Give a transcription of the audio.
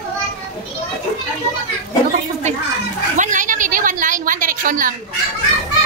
One line na, baby. One line. One direction lang.